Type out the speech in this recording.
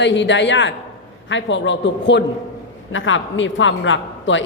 ฮิดายาตให้พวกเราทุกคน นะครับมีความรักตัว